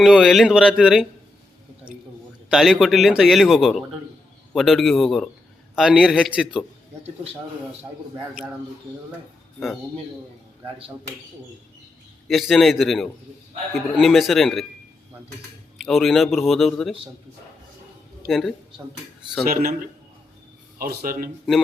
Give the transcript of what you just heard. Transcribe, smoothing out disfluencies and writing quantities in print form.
ನೀವು ಎಲ್ಲಿಂದ ಬರತ್ತಿದ್ರಿ? ತಾಳಿಕೋಟಿಲಿಂದ ಎಲ್ಲಿಗೆ ಹೋಗೋರು? ಒಡ್ಡೊಡ್ಗೆ ಹೋಗೋರು. ಆ ನೀರು ಹೆಚ್ಚಿತ್ತು. ಹೆಚ್ಚಿತ್ತು. ಸಾಹೇಬ್ರು ಬ್ಯಾಡ ಬ್ಯಾಡ ಅಂದ್ರೆ ಕೇಳಿರಲ್ಲ. ಒಮ್ಮೆ ಗಾಡಿ ಸ್ವಲ್ಪ ಇತ್ತು, ಹೋಗಿ. ಎಷ್ಟು ಜನ ಇದ್ದೀರಿ ನೀವು? ಇಬ್ರು. ನಿಮ್ಮ ಹೆಸರೇನು ರೀ? ಮಂತಿ. ಅವ್ರು ಇನ್ನೊಬ್ರು ಹೋದವ್ರದ್ದು ರೀ? ಸಂತು. ಏನು ರೀ? ಸಂತು. ಸಂತು. ಸರ್ ನೇಮ್ ರೀ? ಅವ್ರ ಸರ್ ನೇಮ್? ನಿಮ್ಮ.